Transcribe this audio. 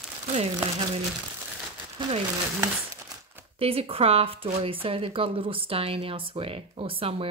I don't even know how many. I don't even open this. These are craft doilies, so they've got a little stain elsewhere or somewhere.